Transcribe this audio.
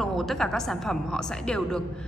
Đồng hồ tất cả các sản phẩm họ sẽ đều được.